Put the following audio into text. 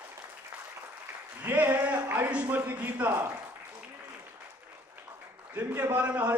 ये है आयुष्मती गीता, जिनके बारे में हर